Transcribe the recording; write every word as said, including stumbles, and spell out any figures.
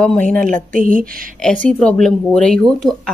महीना लगते ही ऐसी प्रॉब्लम हो रही हो तो।